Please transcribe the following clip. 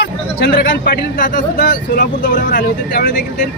चंद्रकांत पाटील दादा सुद्धा सोलापूर दौऱ्यावर आले होते, त्यावेळी देखील ते.